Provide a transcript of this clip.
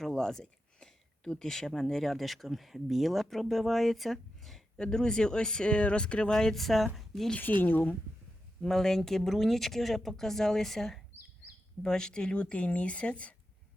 Пролазить. Тут іще в мене рядишком біла пробивається. Друзі, ось розкривається дельфініум. Маленькі брунічки вже показалися. Бачите, лютий місяць.